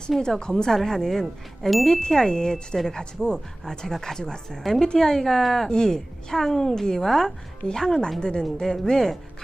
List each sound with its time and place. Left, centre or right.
0.2 s a woman's voice: centre